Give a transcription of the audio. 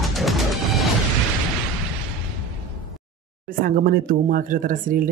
ସାଙ୍ଗମାନେ, ତୁ ମୋ ଆଖିର ତାରା ସିରିଏଲରେ।